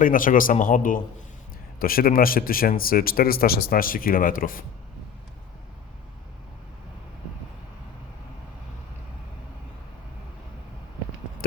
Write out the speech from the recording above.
Naszego samochodu to 17 416 km.